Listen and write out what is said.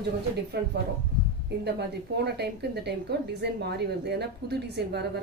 கொஞ்சம் கொஞ்சம் டிஃப்ரெண்ட் வரும். இந்த மாதிரி போன டைமுக்கு இந்த டைமுக்கும் டிசைன் மாறி வருது. ஏன்னா புது டிசைன் வர வர.